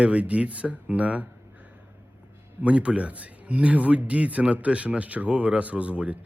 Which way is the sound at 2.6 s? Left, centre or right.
Right.